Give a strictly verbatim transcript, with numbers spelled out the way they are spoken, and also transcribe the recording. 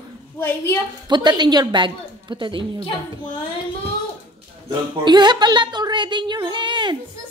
Wait, we have Put that in your bag. Put that in your bag. One more. Don't forget. You have a lot already in your hand.